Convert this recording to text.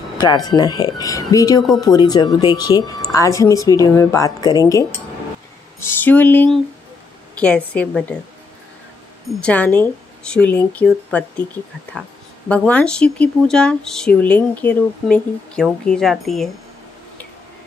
प्रार्थना है। वीडियो को पूरी जरूर देखिए। आज हम इस वीडियो में बात करेंगे शिवलिंग कैसे बना, जाने शिवलिंग की उत्पत्ति की कथा। भगवान शिव की पूजा शिवलिंग के रूप में ही क्यों की जाती है।